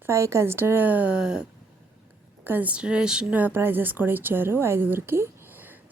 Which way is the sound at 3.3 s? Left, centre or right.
Right.